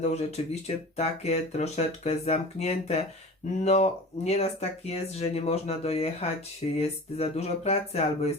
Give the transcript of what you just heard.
Rzeczywiście takie troszeczkę zamknięte. No, nieraz tak jest, że nie można dojechać, jest za dużo pracy albo jest